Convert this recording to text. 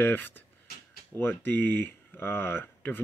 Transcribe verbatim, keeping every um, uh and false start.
What the uh, different